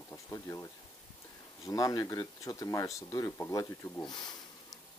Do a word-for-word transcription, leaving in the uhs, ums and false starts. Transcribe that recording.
А что делать? Жена мне говорит, что ты маешься дурью, погладь утюгом.